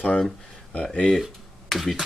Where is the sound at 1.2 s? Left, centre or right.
Centre.